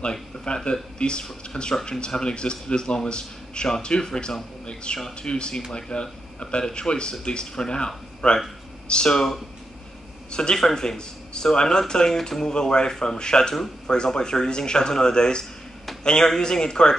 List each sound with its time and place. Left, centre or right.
0.5 s a man's voice: left